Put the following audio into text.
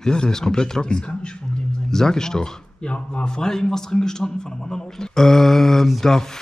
Ja, der ist komplett trocken. Das kann nicht von dem sein. Sag ich doch. Ja, war vorher irgendwas drin gestanden von einem anderen Auto? Da.